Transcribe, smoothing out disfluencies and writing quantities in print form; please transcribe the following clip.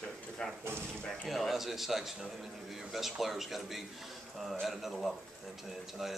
To kind of pull the team back into it? Isaiah Sykes, you know, I mean, your best player's got to be at another level. And tonight,